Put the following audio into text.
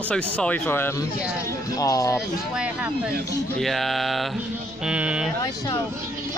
So sorry for him. Yeah. Oh. That's the way it happens. Yeah. I shall.